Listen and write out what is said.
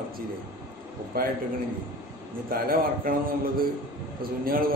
മറിച്ചില്ലേ, കുപ്പായിട്ടിക്കണില്ലേ, ഇനി തല മറക്കണം എന്നുള്ളത് ഇപ്പൊ സുന്നികൾ.